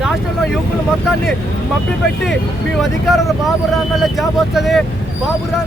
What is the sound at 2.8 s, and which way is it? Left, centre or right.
Speech, centre.